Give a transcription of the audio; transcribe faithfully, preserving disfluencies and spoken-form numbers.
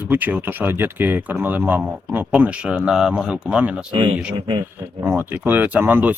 Бучі, ото що дітки кормили маму. Ну, помниш, на могилку мамі носили їжу. Мгм, мгм. От, і коли ця мандось.